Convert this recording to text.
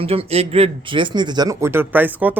Zamzam A grade dress নিতে চান, ওইটার প্রাইস কত?